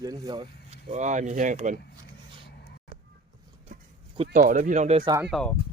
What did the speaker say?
เย็นพี่น้อง ว้าย มีแฮงบัดนี้ ขุดต่อเด้อพี่น้องเด้อ สานต่อ